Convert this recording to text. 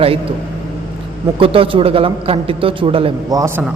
రైతు. ముక్కుతో చూడగలం, కంటితో చూడలేం. వాసన.